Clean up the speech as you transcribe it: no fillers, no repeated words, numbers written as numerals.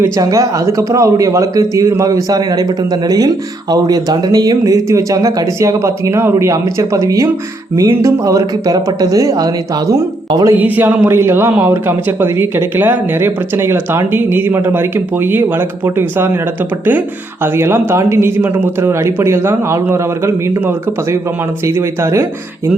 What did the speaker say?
வச்சாங்க. அதுக்கப்புறம் அவருடைய வழக்கு தீவிரமாக விசாரணை நடைபெற்றிருந்த நிலையில் அவருடைய தண்டனையும் நிறுத்தி வச்சாங்க. கடைசியாக பார்த்தீங்கன்னா அவருடைய அமைச்சர் பதவியும் மீண்டும் அவருக்கு பெறப்பட்டது. அதுவும் அவ்வளோ ஈஸியான முறையிலெல்லாம் அவருக்கு அமைச்சர் பதவி கிடைக்கல. நிறைய பிரச்சனைகளை தாண்டி நீதிமன்றம் வரைக்கும் போய் வழக்கு போட்டு விசாரணை நடத்தப்பட்டு அதையெல்லாம் தாண்டி நீதிமன்றம் உத்தரவு அடிப்படையில் தான் ஆளுநர் அவர்கள் மீண்டும் அவருக்கு பதவி பிரமாணம் செய்து வைத்தார். இந்த